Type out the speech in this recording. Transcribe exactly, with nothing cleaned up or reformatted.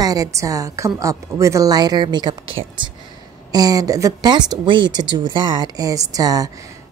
Decided to come up with a lighter makeup kit. And the best way to do that is to